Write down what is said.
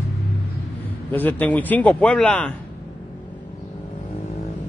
Desde Tehuitzingo, Puebla.